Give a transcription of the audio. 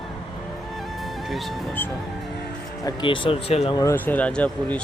જોઈ શકો છો, આ કેસર છે, લંગડો છે, રાજાપુરી.